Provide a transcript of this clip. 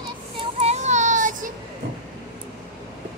Seu relógio.